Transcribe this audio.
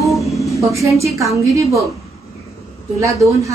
पक्ष्यांची कामगिरी बघ, तुला दोन.